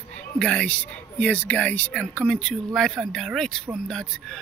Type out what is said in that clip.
Guys, yes guys, I'm coming to you live and direct from that.